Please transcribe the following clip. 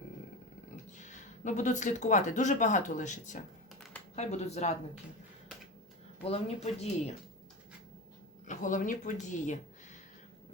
Ну, будуть слідкувати. Дуже багато лишиться. Хай будуть зрадники. Головні події. Головні події.